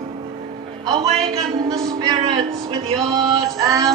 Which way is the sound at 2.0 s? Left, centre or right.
Centre.